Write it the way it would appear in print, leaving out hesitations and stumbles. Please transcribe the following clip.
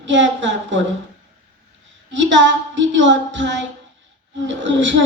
জ্ঞান দান করেন। গীতা দ্বিতীয় অধ্যায়।